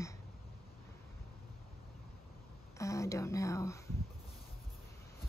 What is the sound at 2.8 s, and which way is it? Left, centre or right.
Speech, centre.